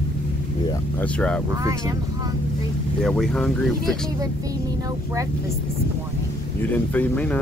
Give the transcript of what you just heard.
Yeah, that's right. We're fixing. I am hungry. Yeah, we hungry. You didn't even feed me no breakfast this morning. You didn't feed me none.